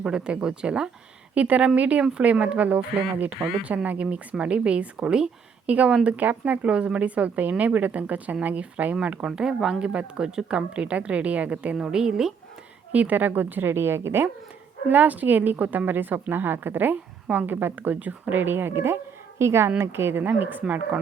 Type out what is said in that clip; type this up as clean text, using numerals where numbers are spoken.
ಬಿಡುತ್ತೆ ಗೊಜ್ಜೆಲ್ಲ. ಈ ಥರ ಮೀಡಿಯಮ್ ಫ್ಲೇಮ್ ಅಥವಾ ಲೋ ಫ್ಲೇಮಲ್ಲಿ ಇಟ್ಕೊಂಡು ಚೆನ್ನಾಗಿ ಮಿಕ್ಸ್ ಮಾಡಿ ಬೇಯಿಸ್ಕೊಳ್ಳಿ. ಈಗ ಒಂದು ಕ್ಯಾಪ್ನ ಕ್ಲೋಸ್ ಮಾಡಿ ಸ್ವಲ್ಪ ಎಣ್ಣೆ ಬಿಡೋ ತನಕ ಚೆನ್ನಾಗಿ ಫ್ರೈ ಮಾಡಿಕೊಂಡ್ರೆ ವಾಂಗಿಬಾತ್ ಗೊಜ್ಜು ಕಂಪ್ಲೀಟಾಗಿ ರೆಡಿ ಆಗುತ್ತೆ. ನೋಡಿ, ಇಲ್ಲಿ ಈ ಥರ ಗೊಜ್ಜು ರೆಡಿಯಾಗಿದೆ. ಲಾಸ್ಟ್ಗೆ ಇಲ್ಲಿ ಕೊತ್ತಂಬರಿ ಸೊಪ್ಪನ್ನ ಹಾಕಿದ್ರೆ ವಾಂಗಿಬಾತ್ ಗೊಜ್ಜು ರೆಡಿಯಾಗಿದೆ. ಈಗ ಅನ್ನಕ್ಕೆ ಇದನ್ನು ಮಿಕ್ಸ್ ಮಾಡ್ಕೊಂಡು.